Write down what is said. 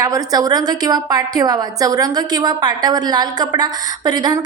त्यावर चौरंग किंवा पाट ठेवावा. चौरंग किंवा पाटावर लाल कपडा परिधान.